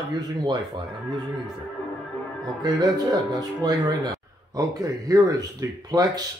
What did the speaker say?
Using Wi-Fi, I'm using Ether. Okay, that's it. That's playing right now. Okay, here is the Plexx